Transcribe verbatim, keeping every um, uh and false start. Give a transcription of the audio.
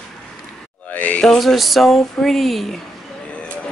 Like, Those are so pretty. Yeah.